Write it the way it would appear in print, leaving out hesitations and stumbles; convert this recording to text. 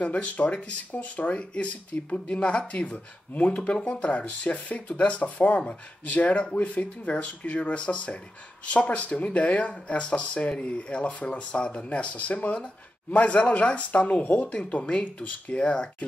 A história que se constrói esse tipo de narrativa. Muito pelo contrário, se é feito desta forma, gera o efeito inverso que gerou essa série. Só para se ter uma ideia, essa série ela foi lançada nesta semana, mas ela já está no Rotten Tomatoes, que é aquele